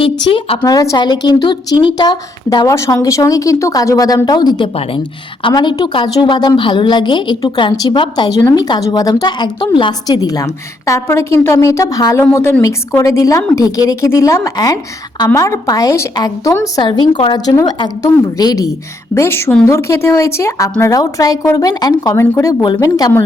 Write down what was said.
দিচ্ছি। আপনারা চাইলে কিন্তু চিনিটা দেওয়ার সঙ্গে সঙ্গে কিন্তু কাজু বাদামটাও দিতে পারেন। আমার একটু কাজু বাদাম ভালো লাগে, একটু ক্রাঞ্চি ভাব, তাই জন্য আমি কাজু বাদামটা একদম লাস্টে দিলাম। তারপরে কিন্তু আমি এটা ভালো মতন মিক্স করে দিলাম, ঢেকে রেখে দিলাম। অ্যান্ড আমার পায়েস একদম সার্ভিং করার জন্য একদম রেডি। বেশ সুন্দর খেতে হয়েছে, আপনারাও ট্রাই করবেন অ্যান্ড কমেন্ট করে বলবেন কেমন।